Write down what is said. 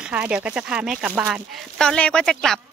ค่ะเดี๋ยวก็จะพาแม่กลับบ้าน ตอนแรกว่าจะกลับ